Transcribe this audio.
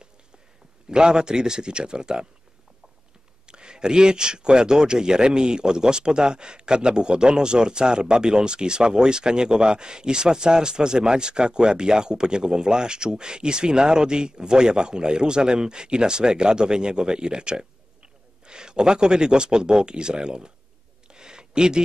Glava 34. Riječ koja dođe Jeremiji od Gospoda, kad Nabuhodonozor, car babilonski, i sva vojska njegova i sva carstva zemaljska koja bijahu pod njegovom vlašću i svi narodi vojevahu na Jeruzalem i na sve gradove njegove i reče: Ovako veli Gospod Bog Izraelov. Idi.